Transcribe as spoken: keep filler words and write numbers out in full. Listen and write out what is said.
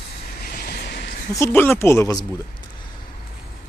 Ну, футбольне поле у вас буде.